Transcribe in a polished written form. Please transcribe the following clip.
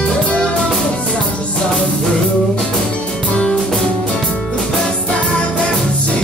Oh, such a solid groove. The best I've ever seen.